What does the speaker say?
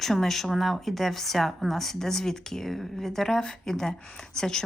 Чуми, що вона йде вся, у нас іде звідки? Від РФ іде ця чума.